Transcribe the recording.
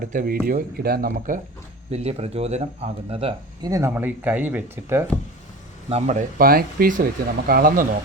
അടുത്ത വീഡിയോ ഇടാൻ നമുക്ക് വലിയ പ്രചോദനം ആകുന്നത്. ഇനി നമ്മൾ ഈ കൈ വെച്ചിട്ട് നമ്മുടെ ബാക്ക് പീസ് വെച്ച് നമുക്ക് അളന്ന് നോക്കാം.